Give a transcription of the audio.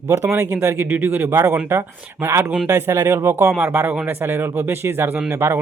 বর্তমানে কিন্তু আর কি ডিউটি করি 12 ঘন্টা, মানে 8 ঘন্টায় স্যালারি অল্প কম আর 12 ঘন্টায় স্যালারি অল্প বেশি, যার জন্য 12।